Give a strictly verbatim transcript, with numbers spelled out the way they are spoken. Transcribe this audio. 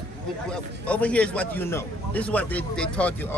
Over here is what you know. This is what they, they taught you.